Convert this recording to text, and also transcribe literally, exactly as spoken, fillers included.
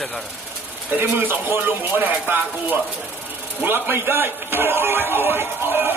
แต่ที่มึงสองคนรวมหัวแหกตากูอะกูรับไม่ได้